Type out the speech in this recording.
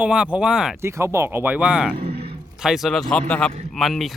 เพราะว่าที่เขาบอกเอาไว้ว่า ไทรเซราทอปส์นะครับมันมี